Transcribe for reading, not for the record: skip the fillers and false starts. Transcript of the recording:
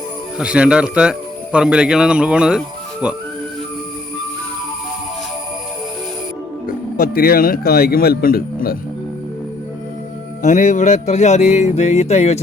ഹർഷേന്റെ അടുത്ത പറമ്പിലേക്കാണ് നമ്മൾ പോണത്. പോവാം. പത്തിരിയാണ്, കായ്ക്കും വലിപ്പുണ്ട്. അങ്ങനെ ഇവിടെ എത്ര ജാതി ഇത് ഈ തൈ വെച്ച്?